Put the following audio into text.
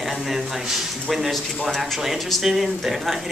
And then, like, when there's people I'm actually interested in, they're not hitting.